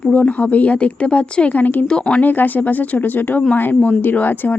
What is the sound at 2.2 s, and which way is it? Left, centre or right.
A woman's voice, left.